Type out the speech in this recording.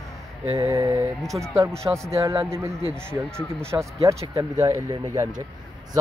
Bu çocuklar bu şansı değerlendirmeli diye düşünüyorum. Çünkü bu şans gerçekten bir daha ellerine gelmeyecek.